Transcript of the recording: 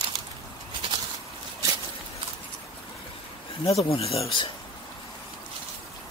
Another one of those.